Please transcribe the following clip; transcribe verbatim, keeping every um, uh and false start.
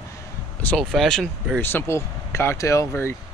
This old fashioned, very simple cocktail, very